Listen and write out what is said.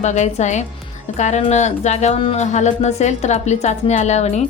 बघायचं आहे, कारण जागावरून हालत नसेल तर आपली चाचणी आल्यावानी.